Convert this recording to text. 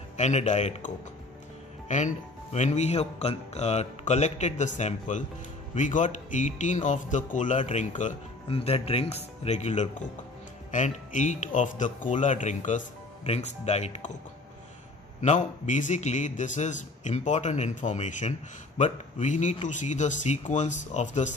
And a Diet Coke. And when we have collected the sample, we got 18 of the cola drinker that drinks regular Coke and 8 of the cola drinkers drinks Diet Coke. Now basically this is important information, but we need to see the sequence of the